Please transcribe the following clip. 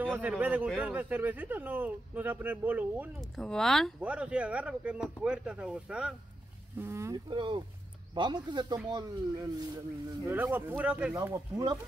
Toma cerveza con ustedes, cervecita, no se va a poner bolo uno. Cabal. Guaro sí agarra porque es más fuerte esa bozá. Sí, pero vamos que se tomó el agua pura, el agua pura.